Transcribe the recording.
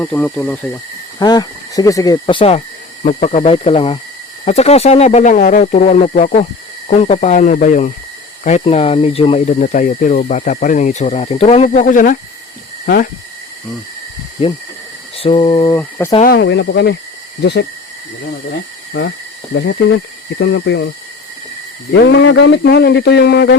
Tumutulong sa'yo. Ha? Sige, sige. Pasa. Magpakabait ka lang ha. At saka sana balang araw turuan mo po ako kung papaano ba yung kahit na medyo maedad na tayo pero bata pa rin ang itsura natin. Turuan mo po ako dyan ha. Ha? Hmm. Yun. So, basta ha, uwi na po kami. Joseph. Dala na to eh. Ha? Dalhin natin yun. Ito na lang po yung ano. Yung mga gamit mo, ha, nandito yung mga gamit.